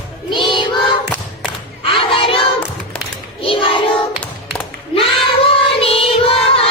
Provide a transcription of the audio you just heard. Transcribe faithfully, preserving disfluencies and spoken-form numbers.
ನೀವು, ಅವರು, ಇವರು, ನಾವು, ನೀವು.